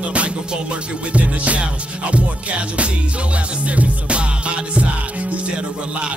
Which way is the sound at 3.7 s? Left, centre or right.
Right.